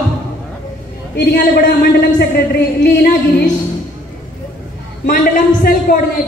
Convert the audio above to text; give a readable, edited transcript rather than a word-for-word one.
ഇരിങ്ങാലക്കുട മണ്ഡലം സെക്രട്ടറി ലീന ഗിരീഷ്, മണ്ഡലം cell coordinator.